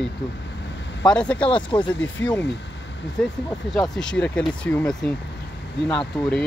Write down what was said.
Parece aquelas coisas de filme. Não sei se vocês já assistiram aqueles filmes assim de natureza.